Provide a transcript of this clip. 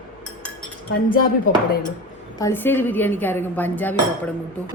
പഞ്ചാബി പപ്പടേ ഉള്ളൂ. തലശ്ശേരി ബിരിയാണിക്കാരെങ്കിലും പഞ്ചാബി പപ്പടം കൂട്ടും.